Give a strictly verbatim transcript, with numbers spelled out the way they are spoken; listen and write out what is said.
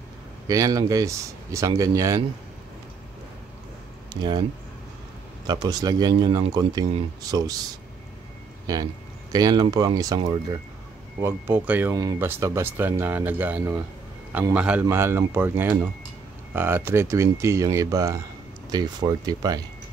Ganyan lang guys, isang ganyan. Yan. Tapos lagyan nyo ng konting sauce. Yan. Ganyan lang po ang isang order. Huwag po kayong basta-basta na nag-ano. Ang mahal-mahal ng pork ngayon, no? Uh, three twenty, yung iba three forty pa eh.